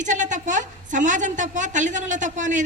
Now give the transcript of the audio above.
టీచర్ల తప్ప, సమాజం తప్ప, తల్లిదండ్రుల తప్ప అనేది.